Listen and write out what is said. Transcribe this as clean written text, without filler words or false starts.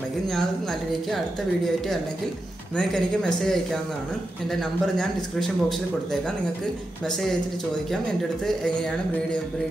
ഞാൻ നല്ല രീതിക്ക് അടുത്ത വീഡിയോ ആയിട്ട് അല്ലെങ്കിൽ നിങ്ങൾക്ക് എനിക്ക് മെസ്സേജ് അയക്കാവുന്നതാണ്. എന്റെ നമ്പർ ഞാൻ ഡിസ്ക്രിപ്ഷൻ ബോക്സിൽ കൊടുത്തേക്കാം. നിങ്ങൾക്ക് മെസ്സേജ് അയച്ചിട്ട് ചോദിക്കാം എന്റെ അടുത്ത് എങ്ങനെയാണ് ബ്രീഡ്.